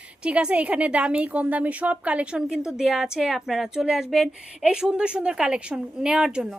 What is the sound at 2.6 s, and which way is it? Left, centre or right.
A woman's voice, centre.